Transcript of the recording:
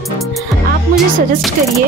आप मुझे सजेस्ट करिए।